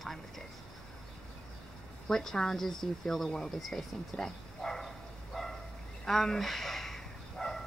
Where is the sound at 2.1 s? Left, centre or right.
Centre.